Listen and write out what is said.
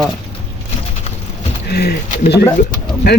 এটা।